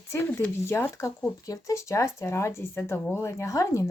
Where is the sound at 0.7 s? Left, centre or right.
Left.